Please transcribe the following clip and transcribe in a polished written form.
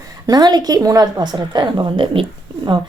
நாளைக்கு மூணாவது பாசுரத்தை நம்ம வந்து மீட்.